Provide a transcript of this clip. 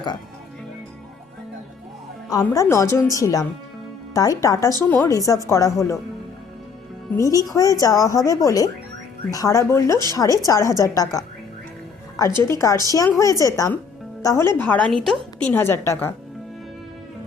আমরা 9 জন ছিলাম, তাই tata Sumo reserve করা হলো। মিরিক হয়ে যাওয়া হবে বলে ভাড়া বলল 4500 টাকা। আর যদি কার্শিয়াং হয়ে যেতাম তাহলে ভাড়া নিত 3000 টাকা।